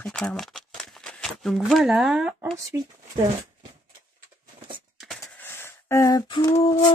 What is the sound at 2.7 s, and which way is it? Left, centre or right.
Speech, right.